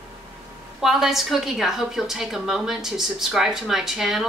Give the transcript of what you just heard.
While that's cooking, I hope you'll take a moment to subscribe to my channel.